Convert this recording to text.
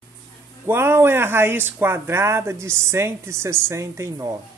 Qual é a raiz quadrada de 169?